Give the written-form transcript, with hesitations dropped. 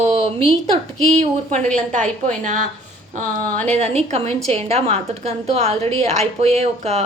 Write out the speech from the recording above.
మీ తొట్టుకి ఊరు పండుగలంతా అయిపోయినా అనేదాన్ని కమెంట్ చేయండి. మా తొట్టుకంతా ఆల్రెడీ అయిపోయే ఒక.